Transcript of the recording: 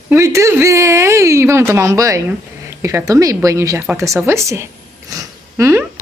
Muito bem! Vamos tomar um banho? Eu já tomei banho, já falta só você. Hum?